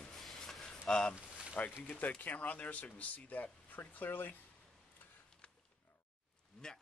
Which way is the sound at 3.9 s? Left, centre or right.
Left.